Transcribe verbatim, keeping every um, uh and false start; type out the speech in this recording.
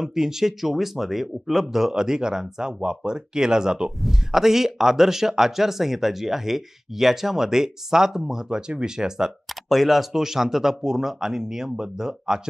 तीनशे चोवीस मध्ये उपलब्ध अधिकारांचा वापर केला जातो. आता ही आदर्श आचारसंहिता जी आहे याच्यामध्ये सात महत्त्वाचे विषय असतात. पहिला असतो शांततापूर्ण आणि नियमबद्ध आचरण.